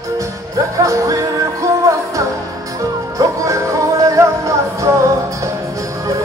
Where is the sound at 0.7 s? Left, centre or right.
Right.